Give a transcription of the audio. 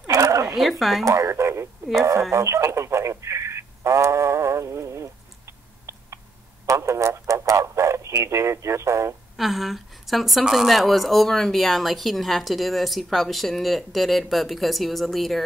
You're fine. Choir days. You're fine. I'm trying to think. Something that stuck out that he did, you're saying? Uh-huh. Something that was over and beyond, like he didn't have to do this. He probably shouldn't have did it, but because he was a leader.